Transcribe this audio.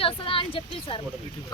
వస్తుందా అని చెప్పి సార్.